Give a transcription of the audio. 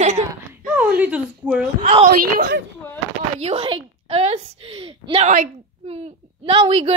Oh, little squirrel. Oh, you hate us? Now we gonna.